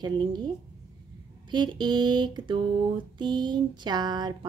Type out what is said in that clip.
कर लेंगे। फिर 1 2 3 4।